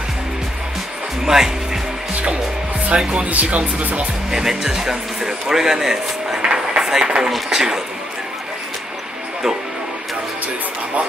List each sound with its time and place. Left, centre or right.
1.2 s speech: centre
2.9 s speech: right
3.4 s speech: right
4.3 s speech: centre
6.4 s a sound: right
6.8 s a sound: centre
7.1 s speech: right